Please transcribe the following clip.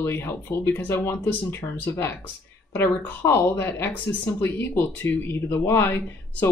Helpful because I want this in terms of x. But I recall that x is simply equal to e to the y, so